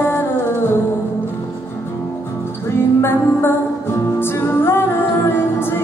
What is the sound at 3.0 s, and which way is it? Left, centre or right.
Music, left.